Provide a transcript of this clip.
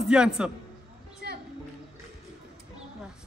یان چەپ؟